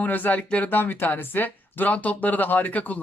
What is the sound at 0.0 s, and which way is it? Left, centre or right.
Speech, left.